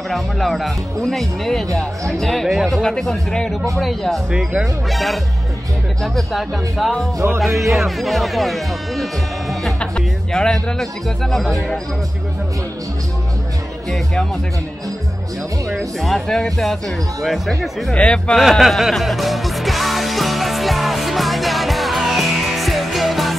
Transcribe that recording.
Vamos la hora. 1:30 ya. Che, vos tocaste con tres grupos por ahí ya. Sí, claro. ¿Qué tal te estás cansado? No, estoy bien, a full, a full. Y ahora entran los chicos de Salamandra. Los chicos de Salamandra. ¿Qué vamos a hacer con ellos? Y vamos a ver si. No va a ser que te va a subir. Puede ser que sí, ¿no? ¡Epa! Buscar todas las mañanas, sé que vas.